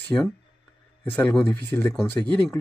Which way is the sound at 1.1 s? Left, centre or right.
Centre.